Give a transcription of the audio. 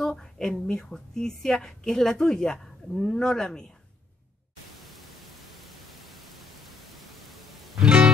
En mi justicia, que es la tuya, no la mía.